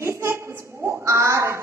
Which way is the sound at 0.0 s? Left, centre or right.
Right.